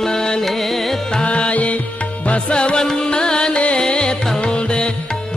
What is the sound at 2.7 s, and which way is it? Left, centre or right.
Music, centre.